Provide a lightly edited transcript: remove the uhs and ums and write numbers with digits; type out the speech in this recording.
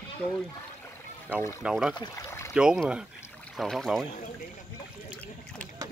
Đầu đất trốn mà sao thoát nổi.